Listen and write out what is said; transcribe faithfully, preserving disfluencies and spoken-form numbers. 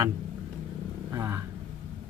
Nah.